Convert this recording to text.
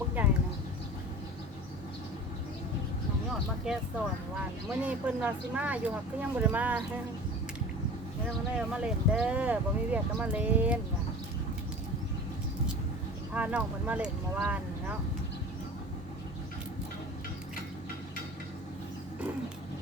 กใหญ่นะ น้องยอดมาแก้สอนวานเมื่อนี้เพิ่นว่าสิมาอยู่หักก็ยังบ่ได้มา แม่น้องเนยมาเล่นเด้อบ่มีเวียกก็มาเล่นว่ะ พาน้องเพิ่นมาเล่นเมื่อวานนี่เนาะ